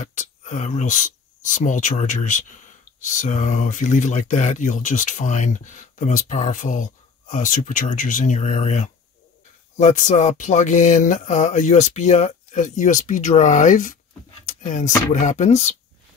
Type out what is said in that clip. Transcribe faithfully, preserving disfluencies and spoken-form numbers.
Uh, real s- small chargers. So if you leave it like that, you'll just find the most powerful uh, superchargers in your area. Let's uh, plug in uh, a U S B, uh, a U S B drive and see what happens.